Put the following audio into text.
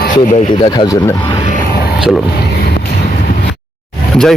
সেই বাড়িটি দেখার জন্য। চলুন। যাই।